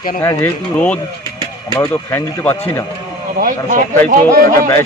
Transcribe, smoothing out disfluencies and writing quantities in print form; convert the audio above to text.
হ্যাঁ, যেহেতু রোদ, আমরা তো ফ্যান দিতে পারছি না, কারণ সবটাই তো একটা ব্যয়।